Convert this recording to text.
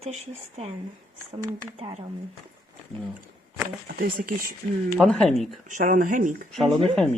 Też jest ten, z tą gitarą. No. A to jest jakiś Pan chemik. szalony chemik. Szalony chemik.